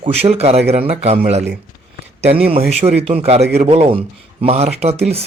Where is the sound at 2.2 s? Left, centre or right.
Right.